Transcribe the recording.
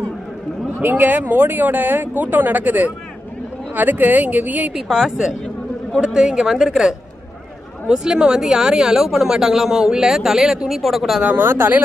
இங்க மோடியோட கூட்டம் நடக்குது. அதுக்கு இங்க விஐபி பாஸ் கொடுத்து இங்க வந்திருக்கிறேன். முஸ்லிமை வந்து யாரையும் அலோவ் பண்ண மாட்டாங்களாமா உள்ள. தலையில துணி போடக்கூடாதாமா. தலையில.